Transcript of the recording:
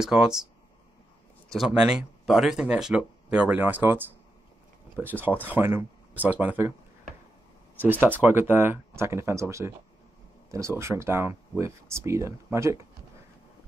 Cards. There's not many, but I do think they actually look, they are really nice cards. But it's just hard to find them besides buying the figure. So the stats quite good there, attack and defense obviously. Then it sort of shrinks down with speed and magic.